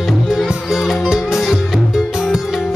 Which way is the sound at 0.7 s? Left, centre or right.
Centre.